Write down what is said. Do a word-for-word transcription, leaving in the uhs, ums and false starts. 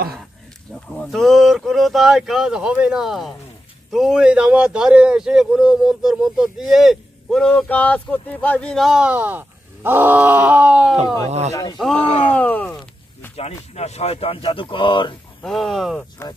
তোর কোনো তাই কাজ হবে না। তুই আমার ধারে এসে কোনো মন্ত্র মন্ত্র দিয়ে কোনো কাজ করতে পারবি না। তুই জানিস না শয়তান জাদুকর।